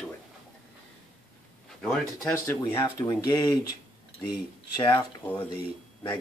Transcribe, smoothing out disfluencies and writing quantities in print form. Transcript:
To it. In order to test it, we have to engage the shaft or the